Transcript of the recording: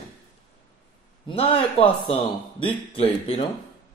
Na equação de Clapeyron,